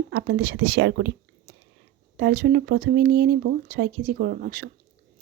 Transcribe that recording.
আপনাদের সাথে শেয়ার করি। তার জন্য প্রথমে নিয়ে নেব 6 কেজি গরুর মাংস।